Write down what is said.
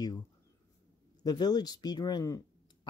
The Village speedrun.